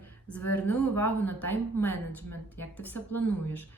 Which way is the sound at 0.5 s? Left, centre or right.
Centre.